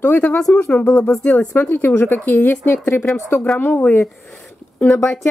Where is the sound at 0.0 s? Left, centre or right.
Left.